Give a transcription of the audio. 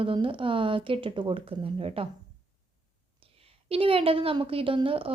ഇതൊന്ന് കെട്ടിട്ട് കൊടുക്കുന്നുണ്ട് കേട്ടോ. ഇനി വേണ്ടത് നമുക്ക് ഇതൊന്ന്